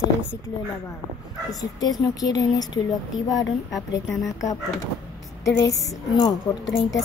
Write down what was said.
El ciclo de lavado. Y si ustedes no quieren esto y lo activaron, apretan acá por 3, no, por 30.